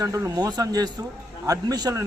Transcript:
మోసం చేస్తూ అడ్మిషన్లు.